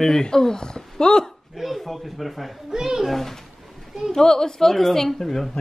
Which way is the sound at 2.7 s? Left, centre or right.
Centre.